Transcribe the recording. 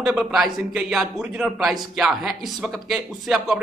Price इनके या original price क्या है इस वक्त के, उससे आपको।